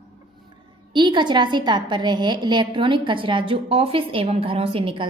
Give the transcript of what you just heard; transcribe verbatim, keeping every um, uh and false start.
ई कचरा से तात्पर्य है इलेक्ट्रॉनिक कचरा जो ऑफिस एवं घरों से निकल।